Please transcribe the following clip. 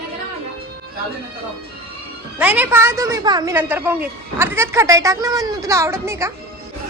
नाही नाही, पहा तुम्ही पहा, मी नंतर पाहून घे. अरे, त्याच्यात खटाई टाक ना म्हणून, तुला आवडत नाही का?